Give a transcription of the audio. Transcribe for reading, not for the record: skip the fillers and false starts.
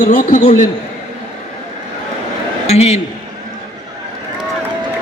রক্ষা করলেন। শাহিন।